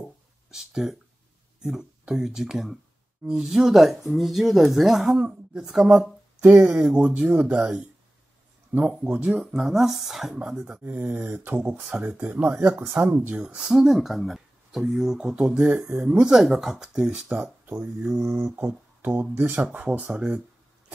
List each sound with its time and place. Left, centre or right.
0.5 s speech: centre
8.9 s speech: centre
9.4 s speech: centre
10.8 s speech: right
12.8 s mantra: right
13.2 s speech: right
13.7 s speech: centre
17.6 s mantra: right
18.6 s speech: right
19.3 s mantra: right
19.6 s speech: right